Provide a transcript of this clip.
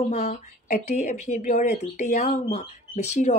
မှာ အတင်းအဖျင်းပြောတဲ့သူတယောက်မှမရှိတော့။